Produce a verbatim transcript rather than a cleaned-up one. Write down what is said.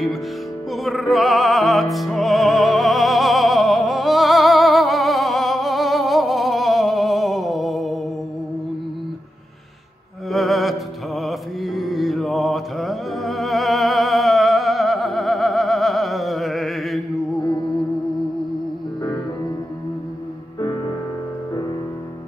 Uvratzon et tefilotenu.